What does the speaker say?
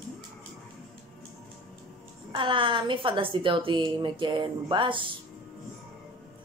Αλλά μην φανταστείτε ότι είμαι και νουμπάς.